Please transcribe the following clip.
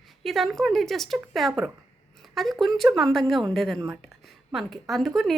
ఇది అనుకోండి just paper, అది కొంచెం మందంగా ఉండేదన్నమాట మనకి. అందుకు.